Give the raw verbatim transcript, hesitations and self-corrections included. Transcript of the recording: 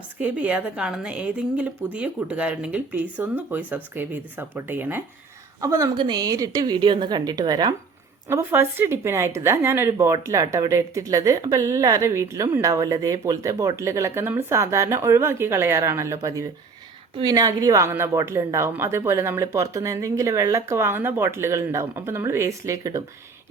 Subscribe ചെയ്യാതെ കാണുന്ന ഏതെങ്കിലും പുതിയ കൂട്ടുകാരുണ്ടെങ്കിൽ പ്ലീസ് ഒന്ന് പോയി സബ്സ്ക്രൈബ് ചെയ്ത് സപ്പോർട്ട് ചെയ്യണേ. അപ്പോൾ നമുക്ക് നേരിട്ട് വീഡിയോ ഒന്ന് കണ്ടിട്ട് വരാം. അപ്പോൾ ഫസ്റ്റ് ടിപ്പിനായിട്ട് ഇതാ ഞാനൊരു ബോട്ടിലാട്ടോ അവിടെ എടുത്തിട്ടുള്ളത്. അപ്പോൾ എല്ലാവരുടെ വീട്ടിലും ഉണ്ടാവുമല്ലോ അതേപോലത്തെ ബോട്ടിലുകളൊക്കെ. നമ്മൾ സാധാരണ ഒഴിവാക്കി കളയാറാണല്ലോ പതിവ്. വിനാഗിരി വാങ്ങുന്ന ബോട്ടിലുണ്ടാവും, അതേപോലെ നമ്മൾ പുറത്തുനിന്ന് എന്തെങ്കിലും വെള്ളമൊക്കെ വാങ്ങുന്ന ബോട്ടിലുകൾ ഉണ്ടാവും. അപ്പോൾ നമ്മൾ വേസ്റ്റിലേക്ക് ഇടും.